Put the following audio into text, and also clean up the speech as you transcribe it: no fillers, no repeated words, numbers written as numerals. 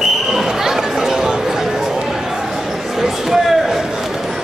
Stay square.